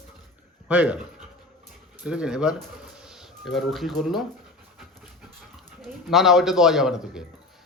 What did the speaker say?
হয়ে গেল, ঠিক আছে। এবার এবার ও কী করলো, না না ওইটা দেওয়া যাবে না তোকে।